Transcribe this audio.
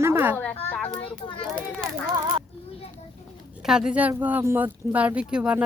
খাদিজার মোহাম্মদ বারবিকিউ বানা।